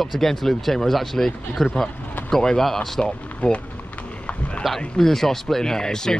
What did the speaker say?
Stopped again to lube the chain, whereas actually you could have got away without that stop, but that we start splitting hairs. So